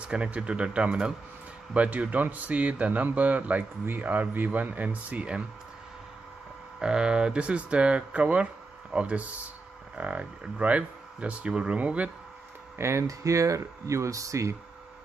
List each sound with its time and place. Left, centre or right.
0.0 s speech: right
6.8 s speech: centre
12.7 s speech: right